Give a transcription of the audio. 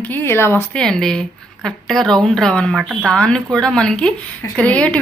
ఇలా వస్తాయండి, కరెక్ట్గా రౌండ్ రావన్నమాట. దాన్ని కూడా మనకి క్రియేటివ్.